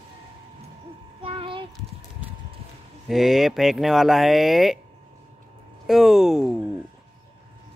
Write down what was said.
ये फेंकने वाला है। ओ।